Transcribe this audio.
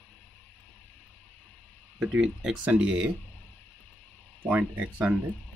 Between x and A, point x and